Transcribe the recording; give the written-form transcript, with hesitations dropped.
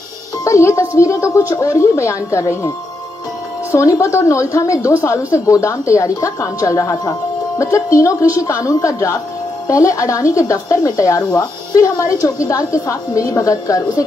पर ये तस्वीरें तो कुछ और ही बयान कर रही हैं। सोनीपत और नौल्था में 2 सालों से गोदाम तैयारी का काम चल रहा था। मतलब तीनों कृषि कानून का ड्राफ्ट पहले अडानी के दफ्तर में तैयार हुआ, फिर हमारे चौकीदार के साथ मिली भगत कर उसे।